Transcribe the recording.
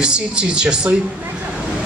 Всі ці часи.